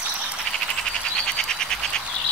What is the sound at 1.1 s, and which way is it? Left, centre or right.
Frog, centre.